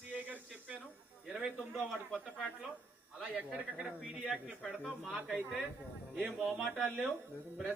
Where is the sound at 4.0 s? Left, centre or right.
Centre.